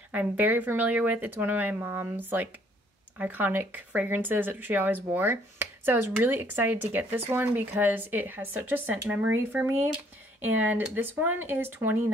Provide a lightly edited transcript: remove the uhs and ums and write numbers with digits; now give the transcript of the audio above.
I'm very familiar with. It's one of my mom's like iconic fragrances that she always wore. So I was really excited to get this one because it has such a scent memory for me. And this one is